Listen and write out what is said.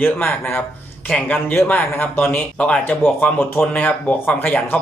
เยอะมากนะครับ แข่งกันเยอะมากนะครับ ตอนนี้เราอาจจะบวกความอดทนนะครับ บวกความขยันเข้า